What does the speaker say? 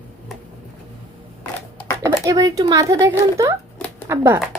এবার একটু মাথা দেখান তো আব্বা।